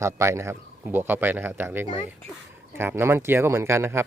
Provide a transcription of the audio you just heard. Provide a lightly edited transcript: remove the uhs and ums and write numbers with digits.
ถัดไปนะครับ บวกเข้าไปนะครับจากเลขไมล์ ครับน้ำมันเกียร์ก็เหมือนกันนะครับ